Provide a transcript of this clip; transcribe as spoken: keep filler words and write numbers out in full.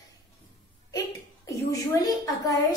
It usually occurs.